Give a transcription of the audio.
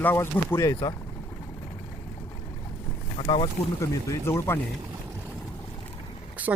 आवाज भरपूर यायचा, आता आवाज पूर्ण कमी येतोय. जवळ पाणी आहे.